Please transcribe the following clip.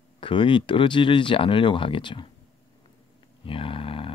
거의 떨어지지 않으려고 하겠죠. 이야.